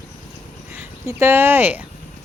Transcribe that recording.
พี่เต้ย